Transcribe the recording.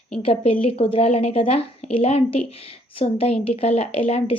ఇంకా పెళ్ళి కుదరాలనే కదా ఇలాంటి సొంత ఇంటి కల ఎలాంటి.